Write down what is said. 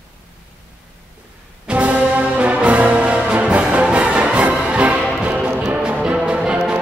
(no speech)